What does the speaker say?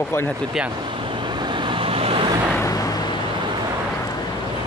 Pokok ni satu tiang.